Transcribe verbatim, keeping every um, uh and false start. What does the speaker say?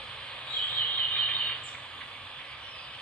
(no speech)